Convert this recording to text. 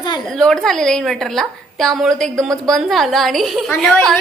Load झालेलं इन्व्हर्टरला, त्यामुळे ते एकदमच बंद झालं आणि. आणि.